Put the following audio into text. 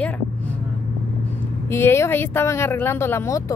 Y ellos ahí estaban arreglando la moto.